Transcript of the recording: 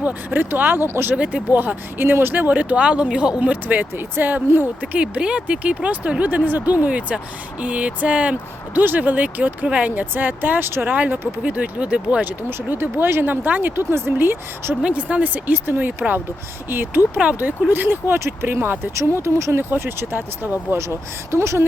Ритуалом оживити Бога і неможливо ритуалом його умертвити. І це, ну, такий бред, який просто люди не задумуються. І це дуже велике откровення. Це те, що реально проповідують люди Божі, тому що люди Божі нам дані тут на землі, щоб ми дізналися істину і правду. І ту правду, яку люди не хочуть приймати. Чому? Тому що не хочуть читати Слова Божого. Тому що не